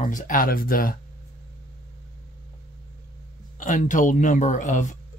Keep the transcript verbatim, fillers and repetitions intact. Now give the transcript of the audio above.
Out of the untold number of